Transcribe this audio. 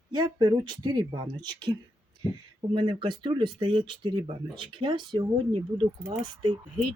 Я беру 4 баночки. У мене в каструлю стає 4 баночки. Я сьогодні буду класти.